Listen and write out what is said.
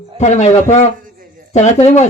तर माई बापो, चला चले।